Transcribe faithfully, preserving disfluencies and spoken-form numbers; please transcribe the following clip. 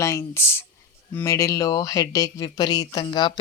Lines మిడిల్లో headache విపరీతంగా.